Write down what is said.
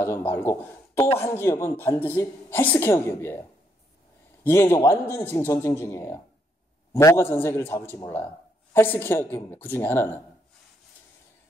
말고 또 한 기업은 반드시 헬스케어 기업이에요. 이게 이제 완전히 지금 전쟁 중이에요. 뭐가 전 세계를 잡을지 몰라요. 헬스케어 기업입니다. 그 중에 하나는.